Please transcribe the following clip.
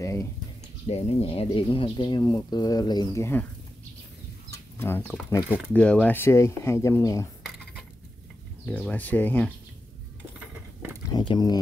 Đề nó nhẹ điện hơn cái motor liền kia ha. Rồi cục này cục G3C 200.000, G3C ha, 200.000.